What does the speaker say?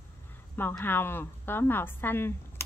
Màu hồng, có màu xanh.